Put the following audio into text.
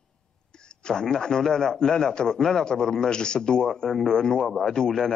فنحن لا نعتبر مجلس النواب عدو لنا.